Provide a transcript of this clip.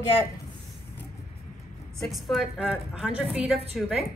Get 6 foot, 100 feet of tubing.